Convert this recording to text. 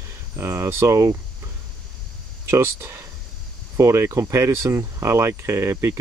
So just for the comparison, I like a bigger